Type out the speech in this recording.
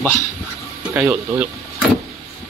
吧，该有的都有。